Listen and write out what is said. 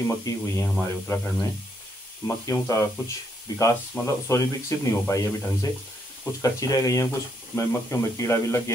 मक्की हुई है हमारे उत्तराखंड में। मक्कियों का कुछ विकास मतलब सॉरी विकसित नहीं हो पाई है अभी ढंग से, कुछ कच्ची रह गई हैं, कुछ मक्कियों में कीड़ा भी लग गया।